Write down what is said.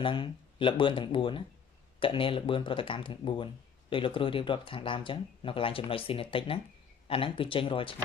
នឹងល្បឿនទាំង4ណាកណនាល្បឿនប្រតិកម្មទាំង4ដោយលោកគ្រូរៀបរាប់ខាងដើមអញ្ចឹងនៅកន្លែងចំណុច cinetic ហ្នឹងអាហ្នឹងគឺចេញរាល់ឆ្នាំ។